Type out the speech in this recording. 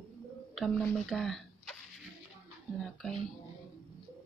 150k là cây.